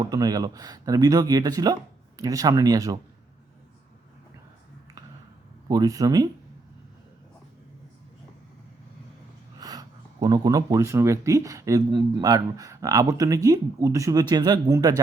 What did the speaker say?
আবর্তন হয়ে গেল। তাহলে বিধেয় কি এটা ছিল, এটা সামনে নিয়ে আসো, পরিশ্রমী, কোনো কোনো পরিশ্রমী ব্যক্তি। আর আবর্তনে কি উদ্দেশ্য চেঞ্জ হয়, গুণটা।